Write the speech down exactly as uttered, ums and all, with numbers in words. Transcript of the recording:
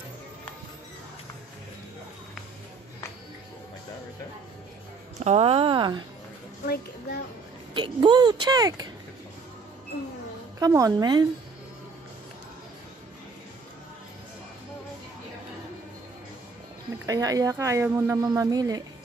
Like that right there? Ah. Like that one. Go check. Come on, man. Nag-aya-aya ka, ayaw mo naman mamili.